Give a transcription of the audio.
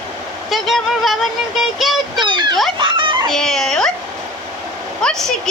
তোকে আমার বাবানের গায়ে কে উঠতে বলেছে? ওঠ, ওঠ।